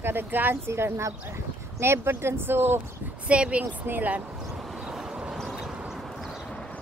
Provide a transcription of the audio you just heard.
Kadagaan silan na never den su savings nilan.